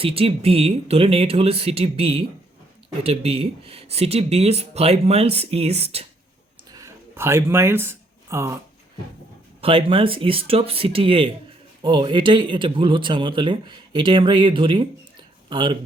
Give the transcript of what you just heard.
City B ধরে নেই, এটা হলো সিটি বি, এটা B. City B is 5 miles east, 5 miles east of city A. ও, এটাই, এটা ভুল হচ্ছে আমার। তাহলে এটাই আমরা এ ধরি আর।